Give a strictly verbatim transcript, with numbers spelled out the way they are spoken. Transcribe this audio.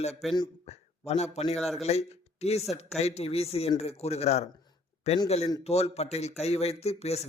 பெண் வன பணியாளர்களை டி-ஷர்ட் கழட்டி வீசு என்று கூறுகிறார். பெண்களின் தோள் பட்டையில் கை வைத்து பேசுகிறார்.